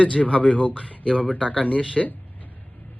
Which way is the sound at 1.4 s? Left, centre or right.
Centre.